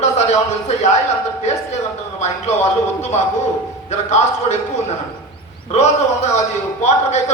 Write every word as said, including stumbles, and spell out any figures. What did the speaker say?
రెండోసారి ఏమన్నా తెలుసా, ఈ ఆయిల్ అంత టేస్ట్ లేదంటున్నారు మా ఇంట్లో వాళ్ళు, వద్దు మాకు, జర కాస్ట్ కూడా ఎక్కువ ఉంది అన్నాడు. రోజు వంద అది క్వార్టర్కి అయితే.